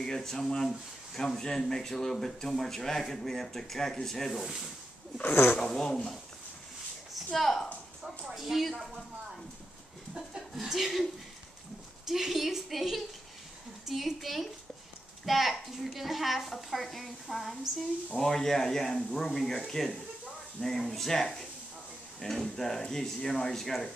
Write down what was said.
We get someone comes in, makes a little bit too much racket, we have to crack his head open. A walnut. So, So far, you haven't got one line. Do you think that you're gonna have a partner in crime soon? Oh yeah, I'm grooming a kid named Zach. And he's got a